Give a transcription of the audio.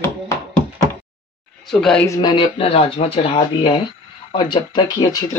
so guys, मैंने अपना राजमा चढ़ा दिया है और जब तक ये अच्छी तरह